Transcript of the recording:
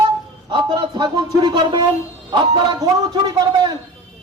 আপনারা ছাগল চুরি করবেন, আপনারা গরু চুরি করবেন।